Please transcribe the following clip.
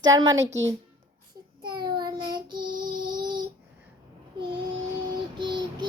Star মানে কি? Star মানে কি? কি কি?